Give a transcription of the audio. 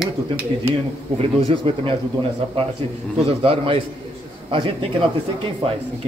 Muito tempo pedindo, o vereador Gilson também ajudou nessa parte, todos ajudaram, mas a gente tem que enaltecer quem faz.